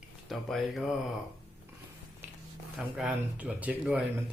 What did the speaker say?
ต่อไปก็ ทำการตรวจเช็คด้วยมัน